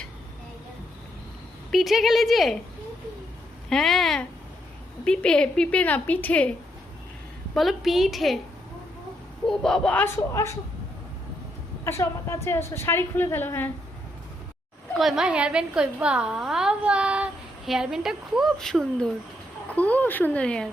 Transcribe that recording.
পিঠে খেলে যে? হ্যাঁ, পিপে পিপে না, পিঠে বলো, পিঠে। ও বাবা, আসো আসো আসো, আমার কাছে আসো। শাড়ি খুলে ফেলো। হ্যাঁ, কই মা হেয়ার ব্যান্ড কই? বাবা, হেয়ার ব্যান্ডটা খুব সুন্দর, খুব সুন্দর হেয়ার।